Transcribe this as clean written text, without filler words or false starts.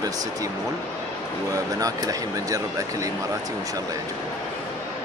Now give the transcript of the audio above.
سيتي مول، وبناكل الحين، بنجرب اكل إماراتي وان شاء الله يعجبكم.